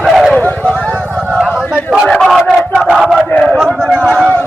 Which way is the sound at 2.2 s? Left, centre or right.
Centre.